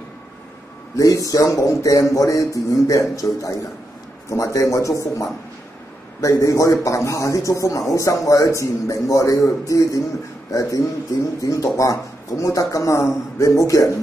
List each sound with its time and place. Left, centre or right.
0.9 s a man's voice: left